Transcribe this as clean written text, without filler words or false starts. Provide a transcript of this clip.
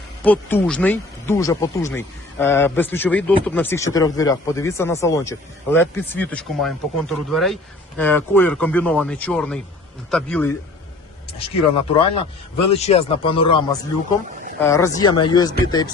Потужний, дуже потужний безключовий доступ на всіх чотирьох дверях. Подивіться на салончик. LED підсвіточку маємо по контуру дверей. Колір комбінований чорний та білий. Шкіра натуральна, величезна панорама з люком, роз'єми USB Type.